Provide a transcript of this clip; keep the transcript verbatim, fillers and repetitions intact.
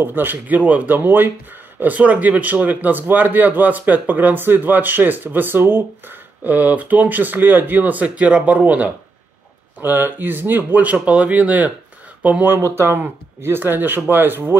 Наших героев домой. сорок девять человек Нацгвардия, двадцать пять погранцы, двадцать шесть ВСУ, в том числе одиннадцать тероборона. Из них больше половины, по-моему, там, если я не ошибаюсь,